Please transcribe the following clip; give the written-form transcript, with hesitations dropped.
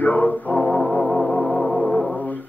Your thought.